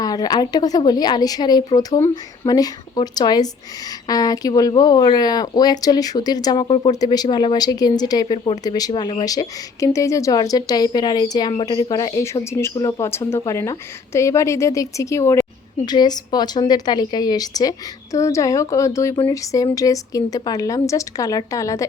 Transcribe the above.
আর আরেকটা কথা বলি, আলিশার এই প্রথম মানে ওর চয়েস কি বলবো, ও অ্যাকচুয়ালি সুতির জামাকাপড় পরতে বেশি ভালোবাসে, গেঞ্জি টাইপের পরতে বেশি ভালোবাসে, কিন্তু এই যে জর্জেট টাইপের আর এই যে এমব্রয়ডারি করা এই সব জিনিসগুলো পছন্দ করে না। তো এবার ঈদে দেখছি কি ওর ড্রেস পছন্দের তালিকায় এসছে। তো যাই হোক, দুই বোনের সেম ড্রেস কিনতে পারলাম, জাস্ট কালারটা আলাদা।